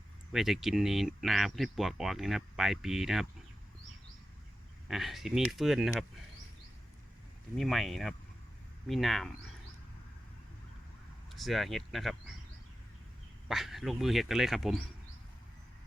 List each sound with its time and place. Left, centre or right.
0.3 s speech: centre
4.9 s speech: centre
7.5 s speech: centre
11.3 s speech: centre
13.5 s speech: centre